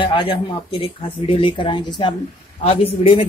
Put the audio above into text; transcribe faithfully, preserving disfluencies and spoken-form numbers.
आज हम आपके लिए खास वीडियो लेकर आए हैं, जिसमें आप, आप इस वीडियो में।